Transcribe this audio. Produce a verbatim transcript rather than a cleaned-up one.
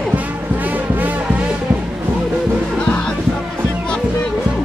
Ah,